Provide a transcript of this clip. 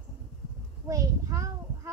Wait, how?